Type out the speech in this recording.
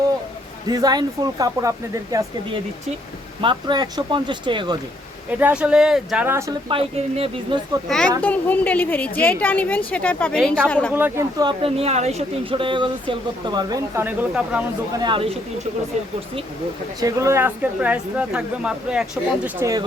Design ফুল কাপড় আপনাদেরকে আজকে দিয়ে দিচ্ছি মাত্র 150 টাকা গজে। এটা আসলে যারা আসলে পাইকারি নিয়ে বিজনেস করতে চান, একদম হোম ডেলিভারি, যেটা নেবেন সেটাই পাবেন এই ইনশাআল্লাহ। কাপড়গুলো কিন্তু আপনি নিয়ে 250-300 টাকা করে সেল করতে পারবেন, কারণ এগুলো কাপড় আমার দোকানে 250-300 করে সেল করছি। সেগুলো আজকের প্রাইসটা থাকবে মাত্র 150 টাকা।